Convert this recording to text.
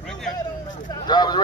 Drivers.